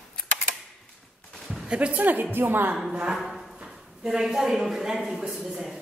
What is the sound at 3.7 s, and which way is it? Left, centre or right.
Speech, centre.